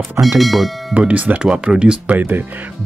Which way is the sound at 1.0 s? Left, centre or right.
Centre.